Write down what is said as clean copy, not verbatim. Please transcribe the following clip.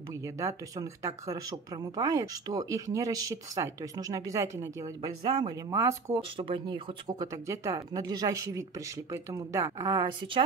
Да, то есть он их так хорошо промывает, что их не расчесать. То есть нужно обязательно делать бальзам или маску, чтобы они хоть сколько-то где-то в надлежащий вид пришли. Поэтому да. А сейчас